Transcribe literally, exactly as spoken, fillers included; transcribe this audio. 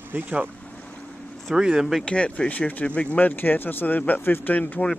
He caught three of them big catfish yesterday, big mud cats. I said they're about fifteen to twenty.